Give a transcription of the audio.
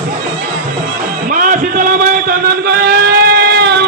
মা শীতলা মায়ের চন্দন করে।